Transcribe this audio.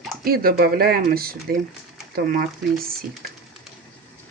І додаємо сюди томатний сік.